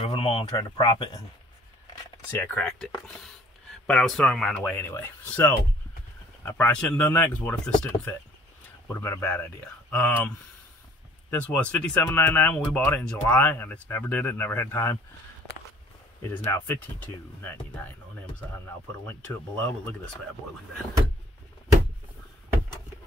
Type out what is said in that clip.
Moving them all and trying to prop it, and see, I cracked it. But I was throwing mine away anyway. So I probably shouldn't have done that, because what if this didn't fit? Would have been a bad idea. This was $57.99 when we bought it in July, and it's never did it, never had time. It is now $52.99 on Amazon, and I'll put a link to it below. But look at this bad boy, look at that.